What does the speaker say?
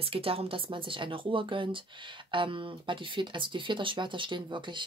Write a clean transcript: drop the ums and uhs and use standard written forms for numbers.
Es geht darum, dass man sich eine Ruhe gönnt. Also die Vierter Schwerter stehen wirklich